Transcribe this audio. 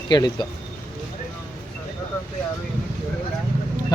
ಕೇಳಿದ್ದು. ಸದ್ಯಕ್ಕಂತೂ ಯಾರೂ ಏನೂ ಕೇಳಿಲ್ಲ.